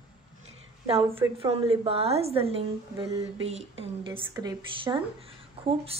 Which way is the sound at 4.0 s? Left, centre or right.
Centre.